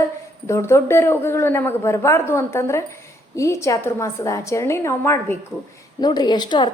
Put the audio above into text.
ದೊಡ್ಡ ದೊಡ್ಡ ರೋಗಗಳು ನಮಗೆ ಬರಬಾರ್ದು ಅಂತಂದ್ರೆ ಈ ಚಾತುರ್ಮಾಸದ ಆಚರಣೆ ನಾವು ಮಾಡಬೇಕು. ನೋಡ್ರಿ, ಎಷ್ಟು ಅರ್ಥ.